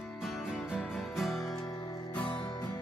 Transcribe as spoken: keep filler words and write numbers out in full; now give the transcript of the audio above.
(no speech)